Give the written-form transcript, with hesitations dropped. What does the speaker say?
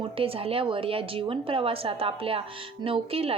मोठे झाल्यावर या जीवन प्रवासात आपल्या नौकेला.